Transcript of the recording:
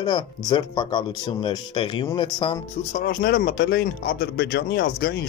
Ձերբակալություններ տեղի ունեցան։ Ցուցարարները մտել էին Ադրբեջանի ազգային